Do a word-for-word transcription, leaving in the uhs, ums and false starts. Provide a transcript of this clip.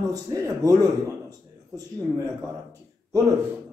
Հիվանդանոցները, բոլոր հիվանդանոցները, խոսքի ունի մենակ Արաբկիր, բոլոր հիվանդանոցները։